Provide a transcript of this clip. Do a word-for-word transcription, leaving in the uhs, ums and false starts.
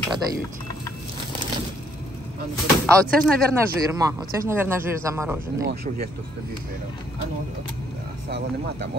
Продають. А, ну, А оце ж, мабуть, жир, ма. Оце ж, мабуть, жир заморожений. Ну, а що ж я тут собі жиром? А ну, а сала нема там.